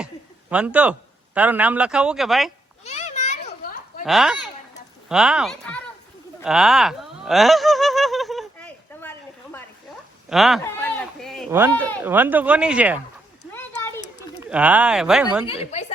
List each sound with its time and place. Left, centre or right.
0.5 s speech: centre
2.8 s children playing: left
4.0 s speech: centre
6.4 s a sound: centre
12.0 s speech: centre
13.5 s a sound: centre
14.5 s speech: centre
15.4 s speech: left